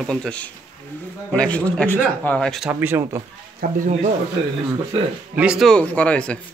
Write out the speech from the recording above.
49, মানে 126-এর মতো। 26-এর মতো। লিস্ট তো করা হয়েছে।